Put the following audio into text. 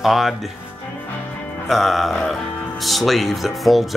Odd sleeve that folds